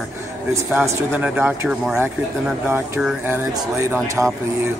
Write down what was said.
It's faster than a doctor, more accurate than a doctor, and it's laid on top of you.